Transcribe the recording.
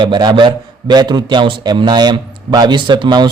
બરાબર 2/3 એમના એમ, 22 સતમાંશ.